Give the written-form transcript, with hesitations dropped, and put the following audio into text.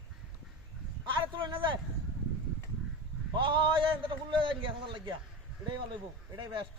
আরে তুলে না যায়। ও এটা ফুল লয়ে যান গিয়া, সাঁতার লাগিয়া। এটাই ভালো হইব, এটাই বেস্ট।